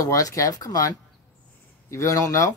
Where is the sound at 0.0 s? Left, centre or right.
Left.